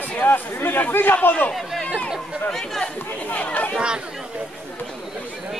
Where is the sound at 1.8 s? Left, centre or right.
Left.